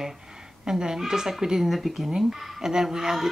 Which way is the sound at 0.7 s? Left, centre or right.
Centre.